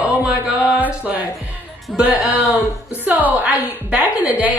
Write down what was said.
Oh my gosh, like, but so I, back in the day,